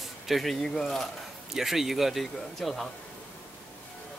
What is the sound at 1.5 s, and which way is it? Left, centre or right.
Speech, centre.